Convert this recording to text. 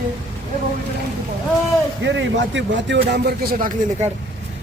घे रे, मातीवर डांबर कसं टाकलेलं काढ.